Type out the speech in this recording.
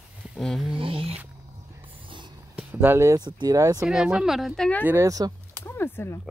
Dale eso, tira eso, mi amor. Tira eso, amor, tenga. Tira eso. Cómeselo.